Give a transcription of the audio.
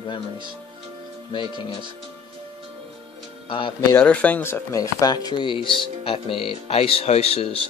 Memories making it. I've made other things. I've made factories, I've made ice houses.